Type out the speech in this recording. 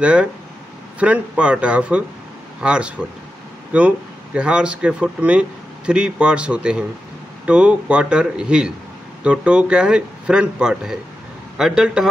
The front part of horse foot. क्यों कि horse के फुट में थ्री पार्ट्स होते हैं, to, quarter, heal. तो टो क्या है? फ्रंट पार्ट है। एडल्ट।